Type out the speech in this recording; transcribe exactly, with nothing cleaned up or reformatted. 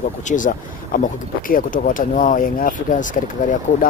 Kucheza ama kukipokea kutoka watani wao Young Africans katika Kariakoo.